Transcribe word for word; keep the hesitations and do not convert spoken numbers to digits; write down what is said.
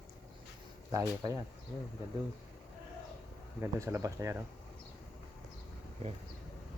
Layo pa yan. Yan, hanggang doon. Hanggang doon sa labas na yan, oh. Yan.